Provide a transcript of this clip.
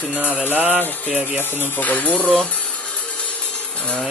Sin nada de lag, estoy aquí haciendo un poco el burro.